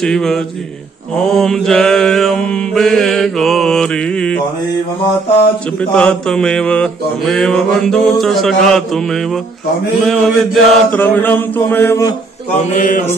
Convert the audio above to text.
Shivaji. Om Jai Ambe Gauri. त्वमेव माता च पिता त्वमेव, त्वमेव बन्धु च सखा त्वमेव, त्वमेव विद्या द्रविणं त्वमेव, त्वमेव।